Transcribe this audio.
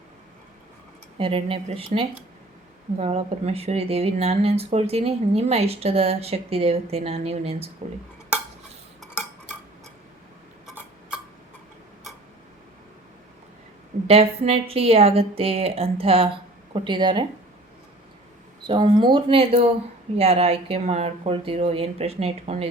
ಎರಡನೇ ಪ್ರಶ್ನೆ, ಗಾಳ ಪರಮೇಶ್ವರಿ ದೇವಿ ನಾನು ನೆನೆಸ್ಕೊಳ್ತೀನಿ. ನಿಮ್ಮ ಇಷ್ಟದ ಶಕ್ತಿ ದೇವತೆನ ನೀವು ನೆನೆಸ್ಕೊಳ್ಳಿ. ಡೆಫಿನೆಟ್ಲಿ ಆಗುತ್ತೆ ಅಂತ ಕೊಟ್ಟಿದ್ದಾರೆ. ಸೊ ಮೂರನೇದು ಯಾರು ಆಯ್ಕೆ ಮಾಡ್ಕೊಳ್ತೀರೋ, ಏನು ಪ್ರಶ್ನೆ ಇಟ್ಕೊಂಡಿದ್ದೀರೋ.